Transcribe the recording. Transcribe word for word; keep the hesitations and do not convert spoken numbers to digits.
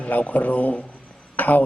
เราก็รู้เข้า